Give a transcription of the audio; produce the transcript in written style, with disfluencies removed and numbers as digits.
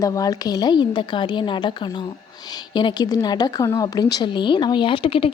வாழ்க்கையில் இந்த காரியம் நடக்கணும், எனக்கு இது நடக்கணும் அப்படின்னு சொல்லி நம்ம யார்கிட்ட?